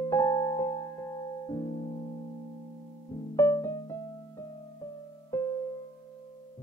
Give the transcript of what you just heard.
(no speech)